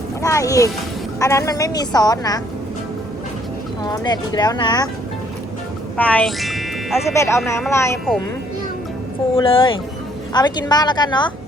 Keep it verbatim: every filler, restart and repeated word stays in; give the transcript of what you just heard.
ไม่ได้อีก อันนั้นมันไม่มีซอสนะ ออมเล็ตอีกแล้วนะ ไป เอาเชเบตเอาน้ำอะไรผม ฟูเลย เอาไปกินบ้านแล้วกันเนาะ